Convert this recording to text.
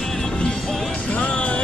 Hi.